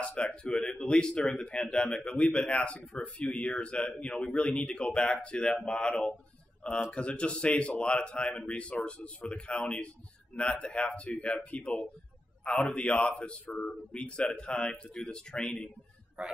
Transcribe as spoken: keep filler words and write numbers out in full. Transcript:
Aspect to it, at least during the pandemic. But we've been asking for a few years that, you know, we really need to go back to that model because um, it just saves a lot of time and resources for the counties not to have to have people out of the office for weeks at a time to do this training. Right.